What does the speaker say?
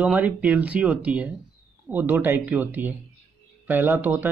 जो हमारी पीएलसी होती है वो दो टाइप की होती है। पहला तो होता है।